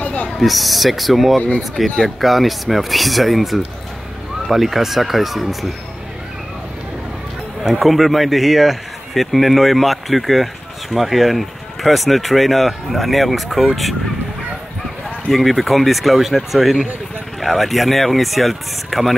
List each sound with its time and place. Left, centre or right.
0.0 s a sound: left
0.4 s speech: centre
7.6 s speech: centre
15.3 s speech: centre